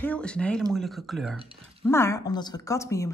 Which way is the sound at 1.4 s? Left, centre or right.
Centre.